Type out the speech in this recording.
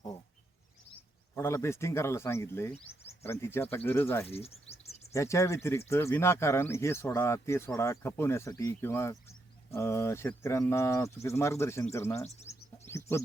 हो, खोडाला पेस्टिंग करायला सांगितले, कारण तिची आता गरज आहे. ह्याच्या व्यतिरिक्त विनाकारण हे सोडा ते सोडा खपवण्यासाठी किंवा शेतकऱ्यांना चुकीचं मार्गदर्शन करणं ही पद्धत.